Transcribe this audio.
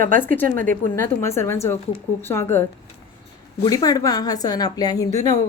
प्रभास किचनमध्ये पुन्हा तुम्हा सर्वांचं खूप खूप स्वागत. गुढीपाडवा हा सण आपल्या हिंदू नव.